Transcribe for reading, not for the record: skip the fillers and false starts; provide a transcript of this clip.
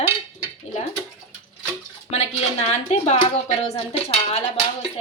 ఇలా మనకి నానితే బాగా ఒక రోజు అంతా చాలా బాగా వస్తాయి.